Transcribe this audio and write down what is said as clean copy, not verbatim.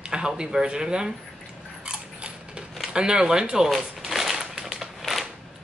A healthy version of them. And they're lentils.